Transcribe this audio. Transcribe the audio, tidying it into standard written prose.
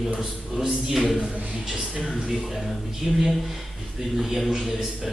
Розділена на дві частини, на дві окремі будівлі. Відповідно, є можливість.